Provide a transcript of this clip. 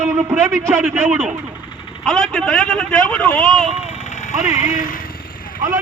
ప్రేమించాడు దేవుడు. అలాంటి దయగల దేవుడు మరి.